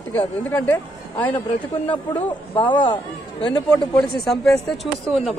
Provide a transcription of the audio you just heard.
కాదు. ఎందుకంటే ఆయన బ్రతుకున్నప్పుడు బావ వెన్నుపోటు పొడిచి చంపేస్తే చూస్తూ ఉన్న.